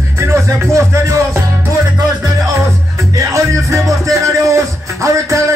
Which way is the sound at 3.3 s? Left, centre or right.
Right.